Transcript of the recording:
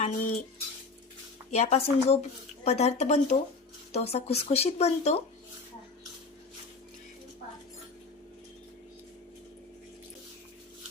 आणि यापासून जो पदार्थ बनतो तो असा खुसखुशीत बनतो.